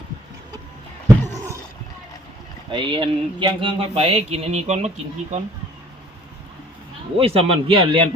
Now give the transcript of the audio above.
ไปอันเที่ยงเครื่องค่อยไปกินอันนี้ก่อนมากินที่ก่อน โอ้ยสมันเพียเรียน